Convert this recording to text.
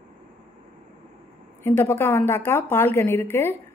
இந்த பக்கம் வந்தாக்கா பால்கனி இருக்குது.